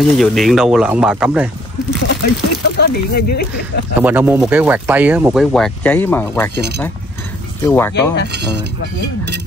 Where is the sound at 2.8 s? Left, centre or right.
Left.